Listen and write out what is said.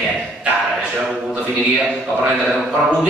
Tàrtar, això ho definiria el Parlament de Catalunya. Però.